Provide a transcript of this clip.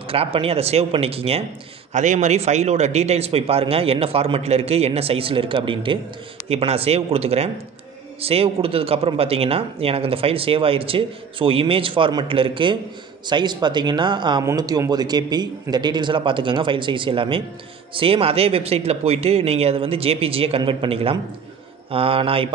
Graph பண்ணி அதை save பண்ணிக்கிங்க. அதே மாதிரி ஃபைலோட டீட்டெயில்ஸ் போய் பாருங்கள், என்ன ஃபார்மெட்டில் இருக்குது, என்ன சைஸில் இருக்குது அப்படின்ட்டு. இப்போ நான் சேவ் கொடுத்துக்கிறேன். சேவ் கொடுத்ததுக்கப்புறம் பார்த்தீங்கன்னா எனக்கு இந்த ஃபைல் சேவ் ஆயிருச்சு. ஸோ இமேஜ் ஃபார்மெட்டில் இருக்குது. சைஸ் பார்த்தீங்கன்னா 309 KB. இந்த டீட்டெயில்ஸ் எல்லாம் பார்த்துக்கோங்க, ஃபைல் சைஸ் எல்லாமே சேம். அதே வெப்சைட்டில் போயிட்டு நீங்கள் அதை வந்து ஜேபிஜியை கன்வெர்ட் பண்ணிக்கலாம். நான் இப்போ